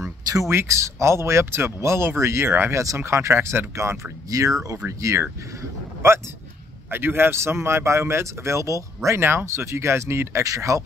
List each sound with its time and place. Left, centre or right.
0.5 s speech: right
2.7 s speech: right
6.9 s speech: right